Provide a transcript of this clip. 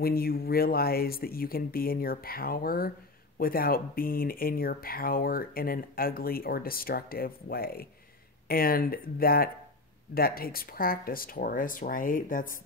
When you realize that you can be in your power without being in your power in an ugly or destructive way. And that takes practice, Taurus, right?